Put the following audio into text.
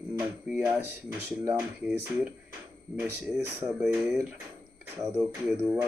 Magpiash, Meshullam, Hezir, Meshezabeel, Zadok, Jaddua.